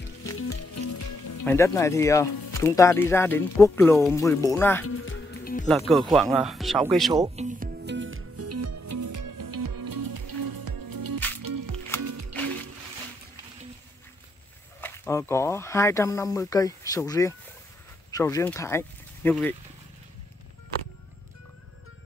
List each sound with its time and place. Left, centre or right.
0.2 s music: left
1.4 s speech: centre
4.8 s music: left
5.7 s speech: centre
7.1 s music: centre; by 12.4 s right
14.8 s speech: centre